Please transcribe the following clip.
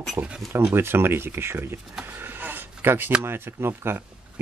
И там будет саморезик еще один. Как снимается кнопка?